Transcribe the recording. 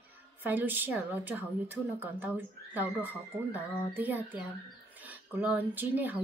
Phải lúc xưa lo cho họ YouTube nó còn tao tao đồ họ cũng đỡ tôi ra tiền của lo chỉ này họ.